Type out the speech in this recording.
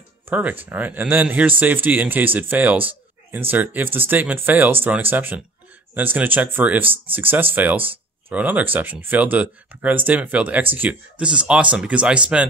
Perfect. All right. And then here's safety in case it fails. Insert if the statement fails, throw an exception. Then it's going to check for if success fails, throw another exception. Failed to prepare the statement, failed to execute. This is awesome because I spent